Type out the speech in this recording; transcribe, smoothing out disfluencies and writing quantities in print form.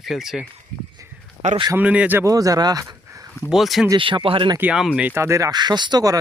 ফেলছে। আরও সামনে নিয়ে যাব, যারা বলছেন যে সাপাহারে নাকি আম নেই তাদের আশ্বস্ত করার।